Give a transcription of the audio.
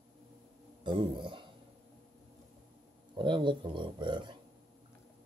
Ooh. Well, that look a little better.